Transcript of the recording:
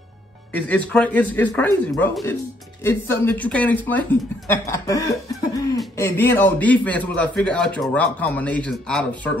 It's crazy, bro. It's something that you can't explain. And then on defense, once I figure out your route combinations out of certain